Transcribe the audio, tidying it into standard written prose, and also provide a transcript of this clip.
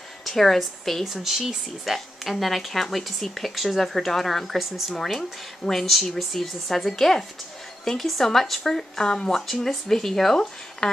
Tara's face when she sees it. And then I can't wait to see pictures of her daughter on Christmas morning when she receives this as a gift. Thank you so much for watching this video.